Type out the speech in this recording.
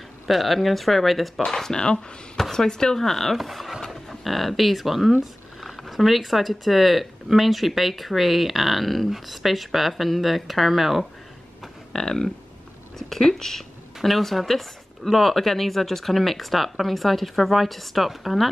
But I'm going to throw away this box now. So I still have these ones. So I'm really excited to Main Street Bakery and Spaceship Earth and the caramel Cooch. And I also have this lot. Again, these are just kind of mixed up. I'm excited for Writer's Stop and